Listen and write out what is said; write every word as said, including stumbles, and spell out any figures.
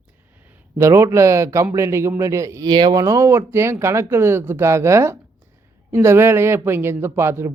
இந்த ரோட்டில் கம்ப்ளைண்ட்டு கிம்ப்ளைண்ட்டு எவனோ ஒருத்தன் கணக்கு எழுதுறதுக்காக இந்த வேலையை இப்போ இங்கேருந்து பார்த்துட்டு.